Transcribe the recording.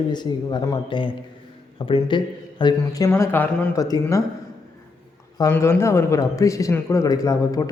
வரமாட்டேன் அப்படின்ட்டு. அதுக்கு முக்கியமான காரணம்னு பார்த்தீங்கன்னா, அங்கே வந்து அவருக்கு ஒரு அப்ரிசியேஷன் கூட கிடைக்கல. அவர் போட்ட.